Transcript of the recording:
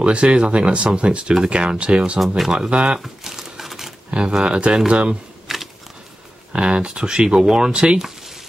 What this is, I think that's something to do with the guarantee or something like that. Have addendum and Toshiba warranty.